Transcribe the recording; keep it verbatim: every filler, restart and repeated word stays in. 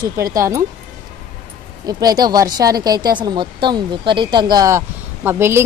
చూపెడతాను. ఇప్పుడైతే వర్షానికైతే అసలు మొత్తం విపరీతంగా మా బిల్డింగ్.